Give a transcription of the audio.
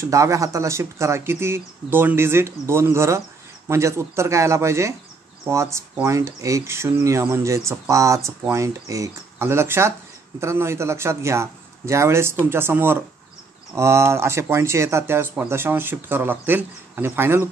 डाव्या हाताला शिफ्ट करा. किती? 2 डिजिट, 2 घरं, म्हणजेच उत्तर काय आला पाहिजे? 5.10, म्हणजेच 5.1. आलं लक्षात मित्रांनो? इथं लक्षात घ्या, ज्यावेळेस तुमच्यासमोर असे पॉईंटचे येतात त्यावेळेस दशांश शिफ्ट करावं लागतील आणि फायनल.